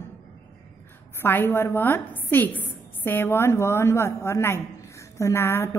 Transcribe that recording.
5 और 1 6, 7 1 1 और 9। तो ना।